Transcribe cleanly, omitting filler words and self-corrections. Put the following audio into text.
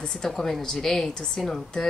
Se estão comendo direito, se não estão.